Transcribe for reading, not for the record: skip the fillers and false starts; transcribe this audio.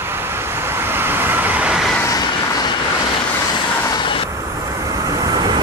(no speech)